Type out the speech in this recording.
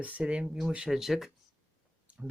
Göstereyim, yumuşacık.